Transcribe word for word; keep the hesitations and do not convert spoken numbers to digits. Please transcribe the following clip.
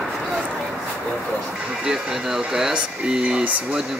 Я тоже. Мы приехали на эл ка эс, и сегодня